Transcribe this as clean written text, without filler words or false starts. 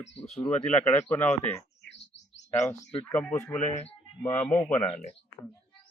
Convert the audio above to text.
सुरुवातीला कडकपणा होते, त्या स्पीड कंपोस्टमुळे मऊपणा आले.